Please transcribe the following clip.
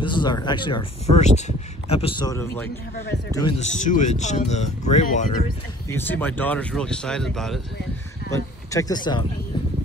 This is actually our first episode of like doing the sewage and the gray water. You can see my daughter's real excited about it. But check this out.